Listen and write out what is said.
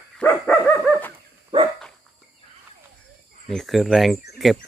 นี่คือแรงเก็บ